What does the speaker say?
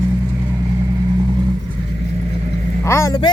Ah, lubid.